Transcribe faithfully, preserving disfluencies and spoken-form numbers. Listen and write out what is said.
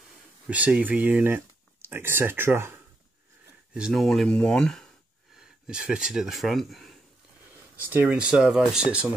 Receiver unit, et cetera is an all-in-one. It's fitted at the front. Steering servo sits on the